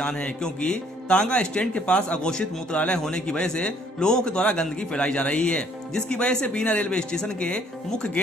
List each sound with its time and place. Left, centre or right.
0.0 s a man's voice: left